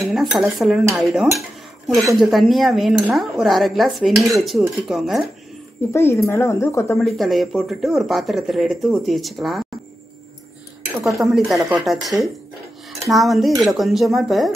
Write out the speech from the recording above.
சலசலன்னு ஆகிடும். உங்களுக்கு கொஞ்சம் தண்ணியாக வேணும்னா ஒரு அரை கிளாஸ் வெந்நீர் வச்சு ஊற்றிக்கோங்க. இப்போ இது மேலே வந்து கொத்தமல்லி தலையை போட்டுட்டு ஒரு பாத்திரத்தில் எடுத்து ஊற்றி வச்சுக்கலாம். இப்போ கொத்தமல்லி தழை போட்டாச்சு. நான் வந்து இதில் கொஞ்சமாக இப்போ